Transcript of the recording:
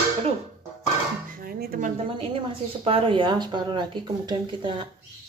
Aduh. Nah, ini teman-teman, ini masih separuh ya, separuh lagi. Kemudian kita